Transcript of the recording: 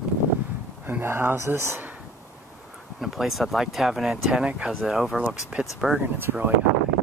And the houses. And a place I'd like to have an antenna because it overlooks Pittsburgh and it's really high.